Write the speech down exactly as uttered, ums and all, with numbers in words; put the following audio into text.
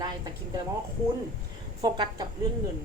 ได้ แต่คิมกำลังมองว่าคุณโฟกัสกับเรื่องเงิน